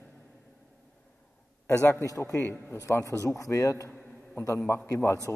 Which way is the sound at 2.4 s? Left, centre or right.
Left.